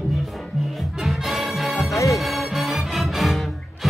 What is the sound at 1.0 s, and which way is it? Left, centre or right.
Music, centre.